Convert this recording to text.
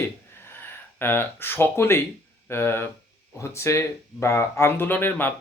সকলেই হচ্ছে বা আন্দোলনের মাধ্যমে।